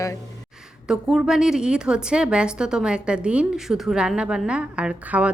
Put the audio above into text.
তো কুরবানির ঈদ হচ্ছে ব্যস্ততম একটা দিন, শুধু রান্নাবান্না আর খাওয়া।